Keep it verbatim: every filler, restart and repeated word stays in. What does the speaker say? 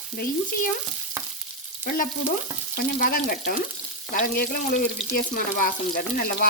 இந்த இஞ்சியும் வெள்ளைப்பூடும் கொஞ்சம் வதங்கட்டும். வதங்கியக்குள்ள உங்களுக்கு ஒரு வித்தியாசமான வாசம் தரும். நல்ல.